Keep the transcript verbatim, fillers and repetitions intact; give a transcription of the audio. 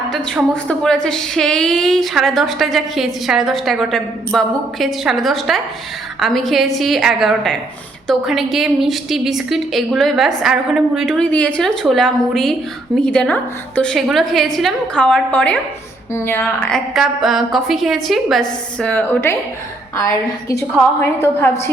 সমস্ত পড়েছে সেই সাড়ে দশটায় যা খেয়েছি, সাড়ে দশটা এগারোটায়। বাবু খেয়েছি সাড়ে দশটায়, আমি খেয়েছি এগারোটায়। তো ওখানে গিয়ে মিষ্টি বিস্কুট এগুলোই ব্যাস। আর ওখানে মুড়ি টুড়ি দিয়েছিল, ছোলা মুড়ি মিহিদানা, তো সেগুলো খেয়েছিলাম। খাওয়ার পরে এক কাপ কফি খেয়েছি, ব্যাস ওটাই, আর কিছু খাওয়া হয়নি। তো ভাবছি।